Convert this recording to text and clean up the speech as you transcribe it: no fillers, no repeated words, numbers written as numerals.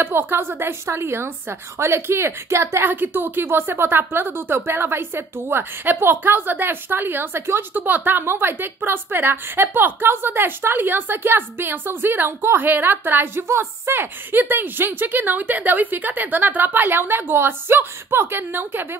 É por causa desta aliança. Olha aqui, que a terra que você botar a planta do teu pé, ela vai ser tua. É por causa desta aliança que onde tu botar a mão vai ter que prosperar. É por causa desta aliança que as bênçãos irão correr atrás de você. E tem gente que não entendeu e fica tentando atrapalhar o negócio porque não quer ver.